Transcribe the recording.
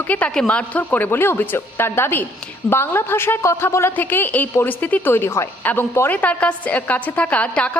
তাকে মারধর করে বলে অভিযোগ। তার দাবি, বাংলা ভাষায় কথা বলা থেকে এই পরিস্থিতি তৈরি হয় এবং পরে তার কাছে থাকা টাকা।